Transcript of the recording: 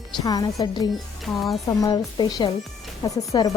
छान असं ड्रिंक, समर स्पेशल असं सरबत.